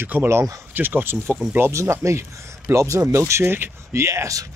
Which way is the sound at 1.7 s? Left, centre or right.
Right.